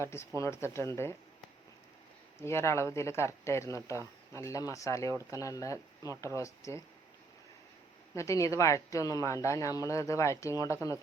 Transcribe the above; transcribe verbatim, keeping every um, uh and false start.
Teaspoon എടുത്തിട്ടുണ്ട്. ഈ ഒരളവ് ഇതിൽ കറക്റ്റായിരുന്നു കേട്ടോ. നല്ല മസാല കൊടുക്കാനുള്ള മുട്ട റോസ്റ്റ്. എന്നിട്ട് ഇനി ഇത് വഴറ്റൊന്നും വേണ്ട. നമ്മൾ ഇത് വഴറ്റിയും കൊണ്ടൊക്കെ.